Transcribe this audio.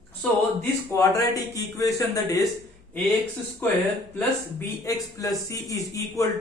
So this quadratic equation, that is ax square plus bx plus c is equal